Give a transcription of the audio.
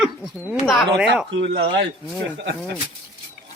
เอาแล้ว คืนเลย อืมอืม